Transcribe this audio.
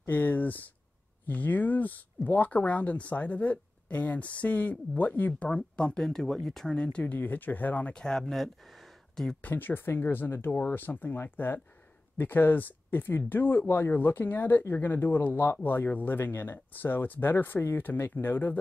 is walk around inside of it and see what you bump into, what you turn into. Do you hit your head on a cabinet? Do you pinch your fingers in a door or something like that? Because if you do it while you're looking at it, you're going to do it a lot while you're living in it. So it's better for you to make note of